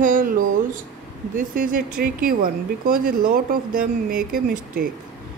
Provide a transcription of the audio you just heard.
Laws. This is a tricky one because a lot of them make a mistake.